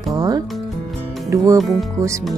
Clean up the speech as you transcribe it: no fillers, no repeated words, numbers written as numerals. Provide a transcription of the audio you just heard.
Ball, 2 bungkus mi.